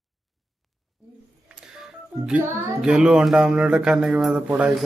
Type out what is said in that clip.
गेलू अंडा आमलेट खाने के बाद पढ़ाई।